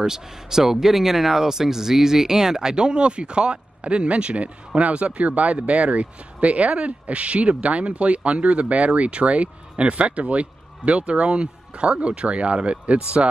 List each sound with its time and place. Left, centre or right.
0.0 s speech: centre; by 13.0 s right